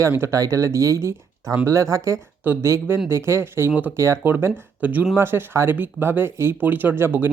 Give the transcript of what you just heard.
আমি তো টাইটেলে দিয়েই দিই, থাম্বনেলে থাকে, তো দেখবেন, দেখে সেই মতো কেয়ার করবেন। তো জুন মাসে সার্বিকভাবে এই পরিচর্যা।